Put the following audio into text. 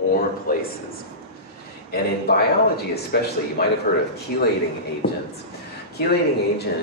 More places. And in biology especially, you might have heard of chelating agents. Chelating agent